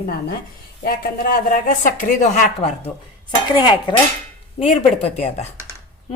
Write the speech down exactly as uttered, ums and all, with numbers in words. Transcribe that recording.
ನಾನು. ಯಾಕಂದ್ರೆ ಅದ್ರಾಗ ಸಕ್ರೆದು ಹಾಕಬಾರ್ದು. ಸಕ್ಕರೆ ಹಾಕ್ರೆ ನೀರು ಬಿಡ್ತತಿ ಅದು.